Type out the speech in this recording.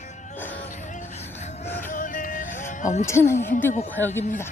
엄청나게 힘들고 과역입니다.